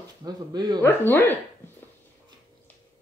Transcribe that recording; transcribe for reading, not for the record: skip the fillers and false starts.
That's a bill. That's rent.